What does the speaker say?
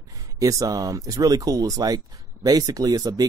It's really cool. It's like basically it's a big